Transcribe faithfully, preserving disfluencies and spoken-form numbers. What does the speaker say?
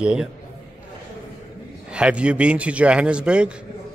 Again. Yep. Have you been to Johannesburg?